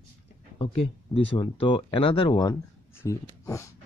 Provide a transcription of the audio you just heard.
Okay, this one. So another one, see.